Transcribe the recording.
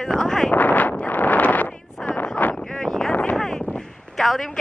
其實我係1點先上堂嘅，而家只係9點幾。